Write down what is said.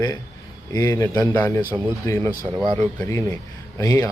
એને ધન ધાન્ય સમૃદ્ધિ એનો સરવાળો કરીને અહીં.